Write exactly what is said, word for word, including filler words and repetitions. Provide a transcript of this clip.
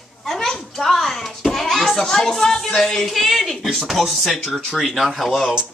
Oh my gosh. You're supposed to say candy. You're supposed to say trick or treat, not hello.